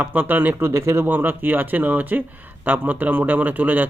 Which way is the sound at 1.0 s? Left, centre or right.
Right.